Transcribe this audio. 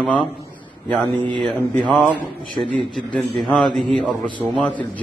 يعني انبهار شديد جدا بهذه الرسومات.